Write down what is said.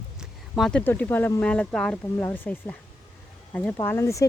மாத்தூர் தொட்டி பாலம் மேலே ஆறு போகும்ல ஒரு சைஸில், அதில் பாலம் அந்த சைடு.